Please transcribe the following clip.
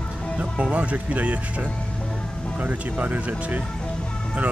No, poważę chwilę jeszcze. Pokażę Ci parę rzeczy.